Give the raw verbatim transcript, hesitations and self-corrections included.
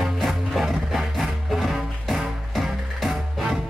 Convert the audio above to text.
(no speech)